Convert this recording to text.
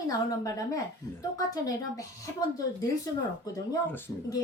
나오는 바람에 네. 똑같은 애를 매번 낼 수는 없거든요. 그렇습니다. 이게.